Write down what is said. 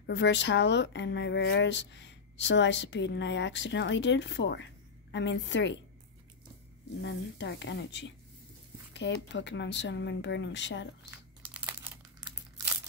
Reverse Holo, and my rare is Silicipede, and I accidentally did 4. I mean 3. And then Dark Energy. Okay, Pokemon Sun and Moon Burning Shadows.